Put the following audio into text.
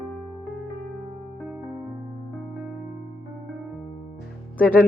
তো এটা।